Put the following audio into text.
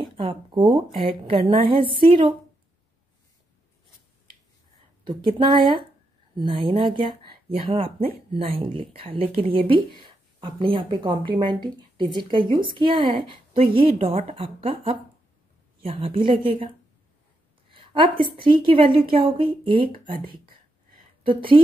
आपको ऐड करना है 0, तो कितना आया? 9 आ गया। यहाँ आपने 9 लिखा, लेकिन ये भी आपने यहाँ पे कॉम्प्लीमेंट्री डिजिट का यूज किया है, तो ये डॉट आपका अब यहाँ भी लगेगा। अब इस 3 की वैल्यू क्या हो गई? 1 अधिक, तो 3।